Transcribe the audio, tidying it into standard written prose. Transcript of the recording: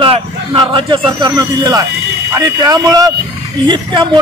आहे ना राज्य सरकारनं दिलेला आहे. आणि त्यामुळं इतक्या.